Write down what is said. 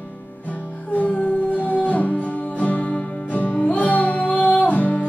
Ooh.